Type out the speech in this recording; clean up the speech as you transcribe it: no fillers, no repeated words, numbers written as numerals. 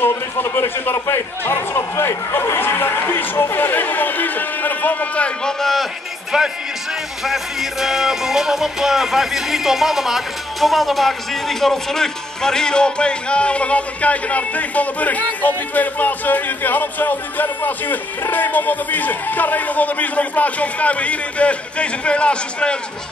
Dries van den Burg zit daar op 1. Harmsen op 2. Op 3 zien we daar de Bies op Raymond van der Biezen. En een valpartij van 5-4-7, 5-4, 5-4-3 Tom Mandemakers. Tom Mandemakers die ligt daar op zijn rug. Maar hier op 1 gaan we nog altijd kijken naar Dave van den Burg. Op die tweede plaats Ilke Harmsen. Op die derde plaats zien we Raymond van der Biezen. Kan Raymond van der Biezen nog een plaatsje opschuiven hier in deze twee laatste strijders?